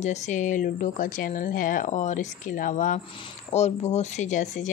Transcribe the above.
जैसे लूडो का चैनल है और इसके अलावा और बहुत से जैसे।